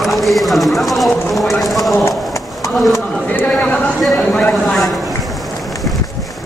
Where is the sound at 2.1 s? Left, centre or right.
Left.